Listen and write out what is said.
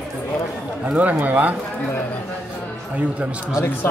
Allora come va? Bene. Aiutami, scusami.